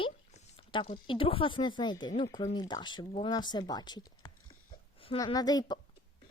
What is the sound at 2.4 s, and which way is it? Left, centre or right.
Speech, centre.